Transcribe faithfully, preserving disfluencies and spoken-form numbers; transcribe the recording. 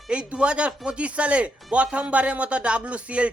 এই দু হাজার পঁচিশ সালে প্রথমবারের মতো ডাব্লিউসিএল।